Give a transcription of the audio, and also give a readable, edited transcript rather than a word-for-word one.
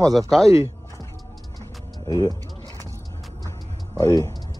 Mas vai ficar aí. Aí. Aí.